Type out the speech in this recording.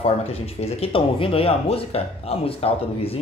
Forma que a gente fez aqui. Estão ouvindo aí a música? A música alta do vizinho.